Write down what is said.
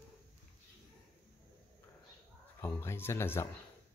Phòng khách rất là rộng.